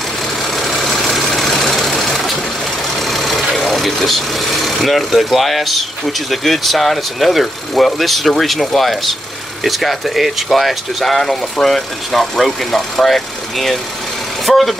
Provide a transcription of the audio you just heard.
Hang on, I'll get this. None of the glass, which is a good sign. It's another, well, this is original glass. It's got the etched glass design on the front, and it's not broken, not cracked. Again, further.